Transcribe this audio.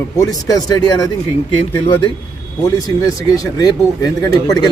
Police custody అనేది ఇంకేం తెలియదు. పోలీస్ ఇన్వెస్టిగేషన్ రేపు, ఎందుకంటే ఇప్పటికే.